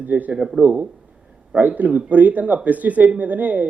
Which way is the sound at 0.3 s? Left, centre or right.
Right.